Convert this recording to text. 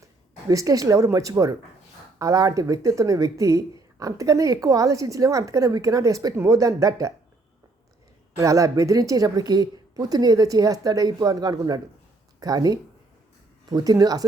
విశ్లేషణలు ఎవరు మర్చిపోరు. అలాంటి వ్యక్తిత్వం వ్యక్తి అంతకన్నా ఎక్కువ ఆలోచించలేము, అంతకన్నా we cannot expect more than that. మరి అలా బెదిరించేటప్పటికి పుతిన్ ఏదో చేసేస్తాడు అయిపో అనుకున్నాడు. కానీ పుతిన్ అసలు.